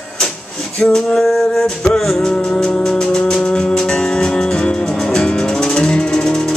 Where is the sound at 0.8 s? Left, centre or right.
Centre.